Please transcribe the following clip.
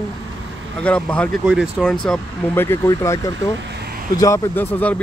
अगर आप बाहर के कोई रेस्टोरेंट से आप मुंबई के कोई ट्राई करते हो तो जहाँ पे 10,000।